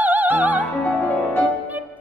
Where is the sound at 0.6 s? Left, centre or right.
Left.